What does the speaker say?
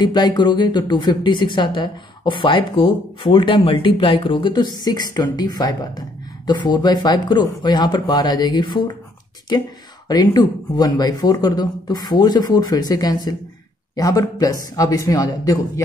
Multiply करोगे तो 256 आता है और 5 को 4 टाइम मल्टीप्लाई करोगे तो 625 आता है। तो 4/5 करो और यहाँ पर पावर आ जाएगी 4, ठीक है, और इंटू 1/4 कर दो तो 4 से 4 फिर से कैंसिल, यहाँ पर प्लस। अब इसमें आ जाए, देखो।